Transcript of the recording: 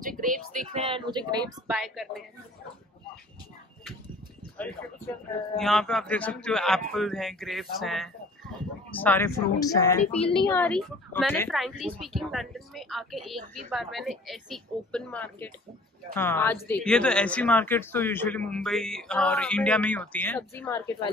मुझे ग्रेप्स दिख रहे हैं, मुझे ग्रेप्स बाय करने हैं। यहाँ पे आप देख सकते हो एप्पल हैं, ग्रेप्स हैं, सारे फ्रूट्स हैं। फील नहीं आ रही। मैंने फ्रैंकली स्पीकिंग लंदन में आके एक भी बार मैंने ऐसी ओपन मार्केट आज देखी। ये तो ऐसी मार्केट तो यूजुअली मुंबई और इंडिया में ही होती हैं। सब्जी मार्केट वाली।